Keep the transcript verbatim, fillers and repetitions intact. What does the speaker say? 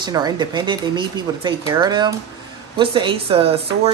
Or independent. They need people to take care of them. What's the Ace of Swords?